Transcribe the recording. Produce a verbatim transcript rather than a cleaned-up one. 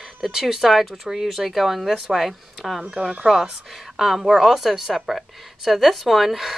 The two sides, which were usually going this way, um, going across, um, were also separate. So this one,